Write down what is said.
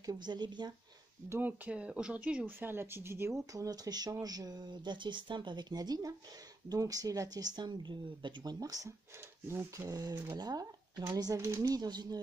Que vous allez bien. Donc aujourd'hui je vais vous faire la petite vidéo pour notre échange d'AT Stamp avec Nadine. Donc c'est l'AT Stamp du mois de mars. Donc voilà. Alors on les avait mis dans une